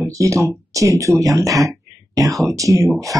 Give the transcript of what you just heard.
一栋建筑阳台，然后进入。